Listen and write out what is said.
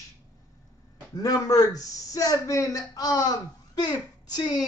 Numbered 7 of 15.